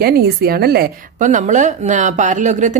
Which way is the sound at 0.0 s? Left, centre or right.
Right.